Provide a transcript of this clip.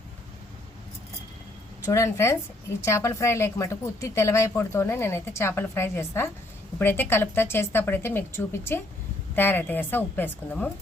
చూడండి ఫ్రెండ్స్, ఈ చేపల ఫ్రై లేక మటుకు ఉత్తి తెలవాయి పొడితోనే నేనైతే చేపల ఫ్రై చేస్తా. ఇప్పుడైతే కలుపుతా, చేసేటప్పుడైతే మీకు చూపించి తయారైతే చేస్తా. ఉప్పు వేసుకుందాము.